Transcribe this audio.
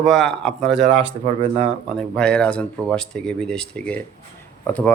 বা আপনারা যারা আসতে পারবেন না, অনেক ভাইয়েরা আছেন প্রবাস থেকে, বিদেশ থেকে, অথবা।